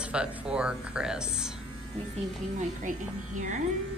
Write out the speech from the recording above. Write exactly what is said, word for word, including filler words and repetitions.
Foot for Chris. We thinking like right in here.